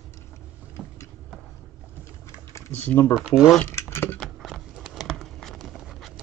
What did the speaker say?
This is number 4.